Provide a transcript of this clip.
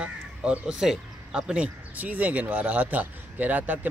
और उसे अपनी चीज़ें गिनवा रहा था। कह रहा था कि।